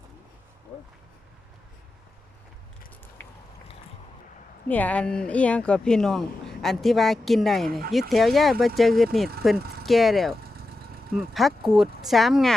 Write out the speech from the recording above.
เนี่ยอันอีหยังก็พี่น้อง อันที่ว่ากินได้นี่อยู่แถวยายบ่เจออึดนี่เพิ่นแก่แล้วผักกูดสามงาม